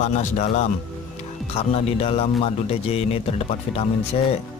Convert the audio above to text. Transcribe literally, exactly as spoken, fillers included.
Panas dalam. Karena di dalam madu D J ini terdapat vitamin C.